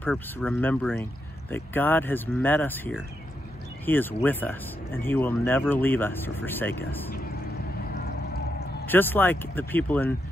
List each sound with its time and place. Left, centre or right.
0.0 s speech: centre
7.9 s a sound: left
8.8 s speech: centre